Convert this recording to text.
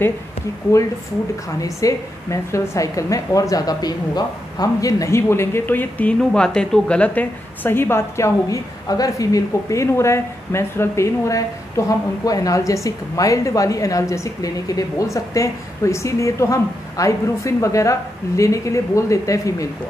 कि cold food खाने से मेंस्ट्रुअल साइकिल में और ज़्यादा पेन होगा, हम ये नहीं बोलेंगे। तो ये तीनों बातें तो गलत है। सही बात क्या होगी, अगर फीमेल को पेन हो रहा है, मेंस्ट्रुअल पेन हो रहा है, तो हम उनको एनाल्जेसिक, माइल्ड वाली एनाल्जेसिक लेने के लिए बोल सकते हैं। तो इसीलिए तो हम आइबुप्रोफेन वगैरह लेने के लिए बोल देते हैं फीमेल को।